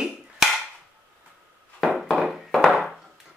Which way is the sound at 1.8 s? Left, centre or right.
Centre.